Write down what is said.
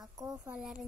Aku Valerin.